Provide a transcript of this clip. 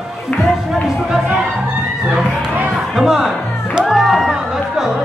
You finished yet? You still got some? Come on. Come on. Come on, let's go.